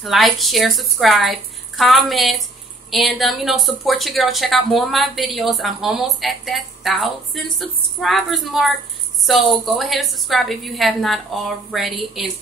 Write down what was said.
Like, share, subscribe, comment, and you know, support your girl. Check out more of my videos. I'm almost at that 1,000 subscribers mark. So go ahead and subscribe if you have not already. And